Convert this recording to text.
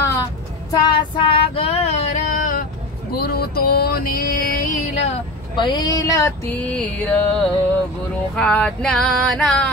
चा सागर, गुरु तो नेईल पैल तीर, गुरु हा ज्ञाना.